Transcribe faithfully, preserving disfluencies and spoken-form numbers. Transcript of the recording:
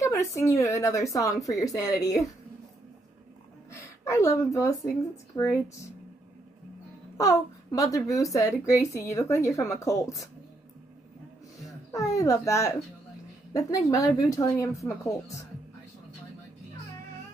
I'm gonna sing you another song for your sanity. I love Blessings, it's great. Oh, Mother Boo said, Gracie, you look like you're from a cult. I love that. Nothing like Mother Boo telling me I'm from a cult.